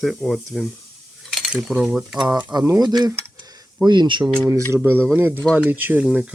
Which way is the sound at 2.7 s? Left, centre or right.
Right.